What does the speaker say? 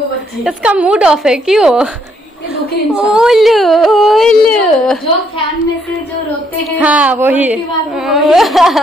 इसका mood off है क्यों? ओलो ओलो। जो फैन में से जो रोते हैं। हाँ वही।